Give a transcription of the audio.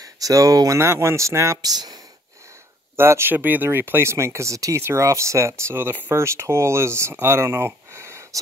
So when that one snaps, that should be the replacement because the teeth are offset. So the first hole is, I don't know,